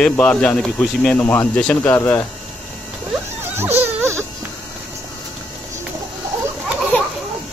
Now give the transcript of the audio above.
बाहर जाने की खुशी में नुमान जश्न कर रहा है।